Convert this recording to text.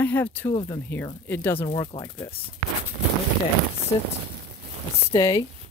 I have two of them here. It doesn't work like this. Okay, sit, stay.